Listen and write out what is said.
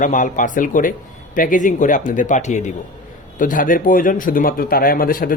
মাল পার্সেল করে প্যাকেজিং করে আপনাদের পাঠিয়ে দিব। তো যাদের প্রয়োজন শুধুমাত্র তারাই আমাদের সাথে।